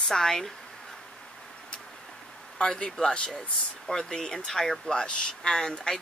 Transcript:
Side are the blushes, or the entire blush, and I